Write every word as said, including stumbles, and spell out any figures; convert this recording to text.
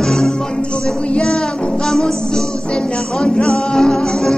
با تو بگویم غم و سوز نهان را.